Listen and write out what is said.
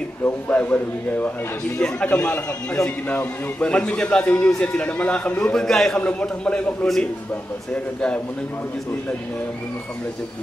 Doomu Baye Badou bi ngay waxal de. Aka maa la xam. Ñi ne si ginnaawam ñëw bëri. Man mi déplacé wu ñëw seeti la, dama laa xam, dama bëgg gars yi xam la, moo tax ma lay wax loo nii. Serigne Bamba, c'est que gars yi mën nañu ma gis nii nag, mais bu ñu xam la ca biir.